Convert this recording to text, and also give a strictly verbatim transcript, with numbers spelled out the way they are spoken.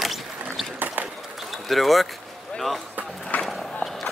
Did it work? No.